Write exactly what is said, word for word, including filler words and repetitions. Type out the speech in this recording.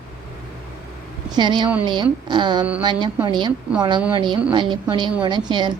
ചെറിയ ഉള്ളിയും മഞ്ഞൾപ്പൊടിയും മുളക് പൊടിയും മല്ലിപ്പൊടിയും കൂടെ ചേർത്ത്.